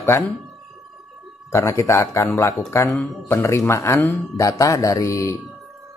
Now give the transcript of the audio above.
Karena kita akan melakukan penerimaan data dari.